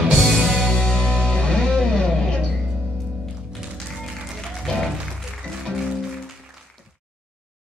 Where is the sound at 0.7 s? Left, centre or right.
Centre.